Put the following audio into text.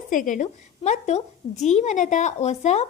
ಸಮಸ್ಯೆಗಳು ಮತ್ತು ಜೀವನದ ಹೊಸ.